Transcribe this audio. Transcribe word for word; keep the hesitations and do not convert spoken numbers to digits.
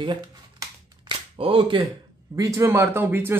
ठीक है, ओके, बीच में मारता हूँ, बीच में।